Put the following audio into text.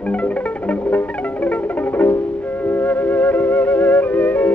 (no speech)